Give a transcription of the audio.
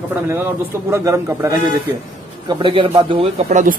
कपड़ा मिलेगा। और दोस्तों पूरा गर्म कपड़ा का, ये देखिए कपड़े की अगर बात देखोगे कपड़ा दोस्तों।